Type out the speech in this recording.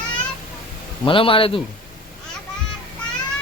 મને મારે તું.